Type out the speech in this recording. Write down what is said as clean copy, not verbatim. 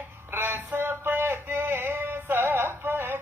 ರಸಪದೇ.